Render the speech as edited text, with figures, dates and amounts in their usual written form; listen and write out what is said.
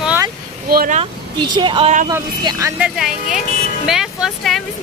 Mall वो रहा पीछे, और अब हम इसके अंदर जाएंगे। मैं फर्स्ट टाइम इस